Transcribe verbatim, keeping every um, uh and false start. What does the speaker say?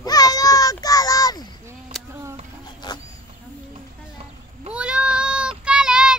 Yellow color. Blue color.